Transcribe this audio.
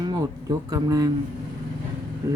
หมดยกกำลัง